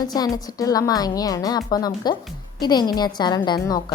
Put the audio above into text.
ചെനച്ചിട്ടുള്ള മാങ്ങയാണ്. അപ്പോൾ നമുക്ക് ഇതെങ്ങനെയാണ് അച്ചാറുണ്ടെന്ന് നോക്കാം.